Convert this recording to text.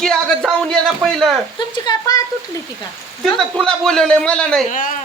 की अगं जाऊन ये ना पहिलं. तुमची काय पाय तुटली ती का? तिथं तुला बोलवलंय, मला नाही.